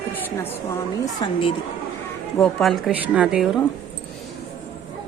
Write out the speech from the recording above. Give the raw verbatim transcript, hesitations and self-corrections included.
ಕೃಷ್ಣ ಸ್ವಾಮಿ ಸನ್ನಿಧಿ, ಗೋಪಾಲ್ ಕೃಷ್ಣ ದೇವರು.